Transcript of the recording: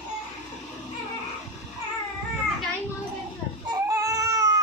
କାଇଁ।